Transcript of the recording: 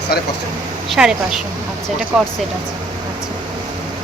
550। 550। আচ্ছা, এটা কটসেট আছে। আচ্ছা।